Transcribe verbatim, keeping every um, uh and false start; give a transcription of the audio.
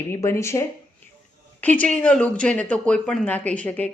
કેવી બની છે. ખીચડીનો લુક જોઈને તો કોઈ પણ ના કહી શકે.